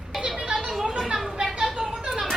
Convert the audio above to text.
JCB ತಂದು ನುಣ್ಣಗೆ ನಮ್ಮ ಬೆಳಕಲ್ಲಿ ತುಂಬಿಟ್ಟು ನಮ್ಮ.